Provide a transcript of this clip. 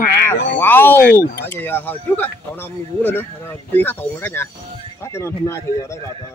Wow. Tại vì hồi trước á, cậu Năm Vũ Linh á chuyên hát tuồng rồi cả nhà. Đó, cho nên hôm nay thì đây là.